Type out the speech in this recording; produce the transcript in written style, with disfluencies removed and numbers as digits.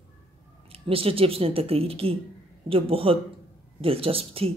Mister chips ने तकरीर की जो बहुत दिलचस्प थी।